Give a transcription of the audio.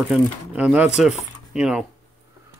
And that's if, you know,